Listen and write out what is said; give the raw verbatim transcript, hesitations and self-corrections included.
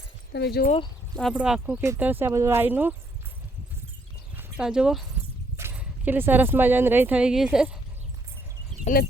તમે જુઓ, આપણું આખું ખેતર છે આ બધું રાઈનું. આ જુઓ, કેટલી સરસ મજાની રાઈ થઈ ગઈ છે. અને.